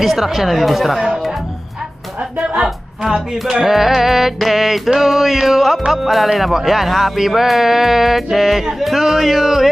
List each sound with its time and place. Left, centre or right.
0.0 s speech: centre
2.4 s music: right
2.6 s speech: centre